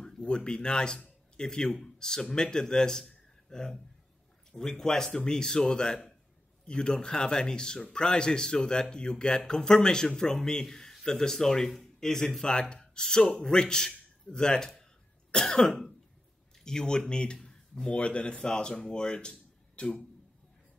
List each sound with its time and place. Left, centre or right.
0.0 s a man's voice: centre
12.4 s speech: left
17.9 s speech: left
19.7 s a sound: left